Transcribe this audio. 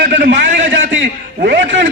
మాదిగ జాతి ఓట్లను.